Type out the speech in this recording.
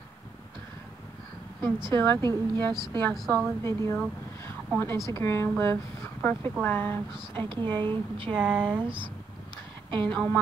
Until I think yesterday I saw a video on Instagram with Perfect Laughs, aka Jazz, and.